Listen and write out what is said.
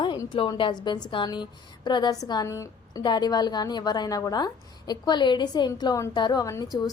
ఇంట్లో ఉండే హస్బెండ్స్ కానీ, బ్రదర్స్ కానీ, డాడీ వాళ్ళు కానీ ఎవరైనా కూడా ఎక్కువ లేడీసే ఇంట్లో ఉంటారు. అవన్నీ.